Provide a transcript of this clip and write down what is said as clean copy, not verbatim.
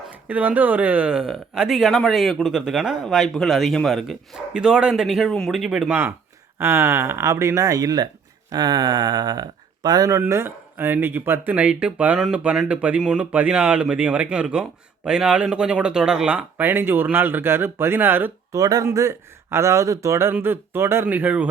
இது வந்து ஒரு அதி கனமழையை கொடுக்கறதுக்கான வாய்ப்புகள் அதிகமாக இருக்குது. இதோடு இந்த நிகழ்வு முடிஞ்சு போயிடுமா அப்படின்னா இல்லை. 11 இன்றைக்கி 10 நைட்டு 11, 12, 13, 14 மதியம் வரைக்கும் இருக்கும். 14 இன்னும் கொஞ்சம் கூட தொடரலாம். 15 ஒரு நாள் இருக்காது. 16 தொடர்ந்து, அதாவது தொடர்ந்து தொடர் நிகழ்வுகள்.